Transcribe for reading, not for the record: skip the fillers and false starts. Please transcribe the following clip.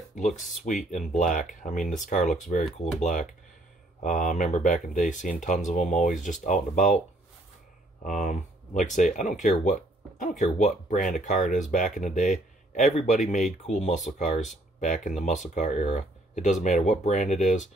Looks sweet in black. I mean, this car looks very cool in black. I remember back in the day seeing tons of them always just out and about. Like I say, I don't care what brand of car it is back in the day. Everybody made cool muscle cars back in the muscle car era. It doesn't matter what brand it is.